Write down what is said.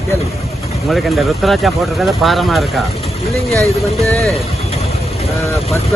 கேளுங்க. உங்களுக்கு இந்த ருத்ராட்சம் போட்டிருக்கிறது பாரமா இருக்கா? இல்லைங்க, இது வந்து 10.